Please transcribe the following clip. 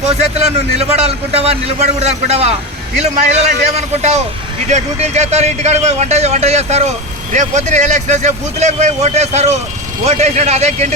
భవిష్యత్తులో నువ్వు నిలబడాలనుకుంటావా, నిలబడకూడదు అనుకుంటావా? వీళ్ళు మహిళలు అంటే ఏమనుకుంటావు? ఇటు డ్యూటీలు చేస్తారు, ఇంటికాడికి పోయి వంట చేస్తారు. రేపు పొద్దున ఎలక్షన్ వస్తే బూత్లోకి పోయి ఓటేస్తారు. ఓటేసినట్టు అదే గెంటి.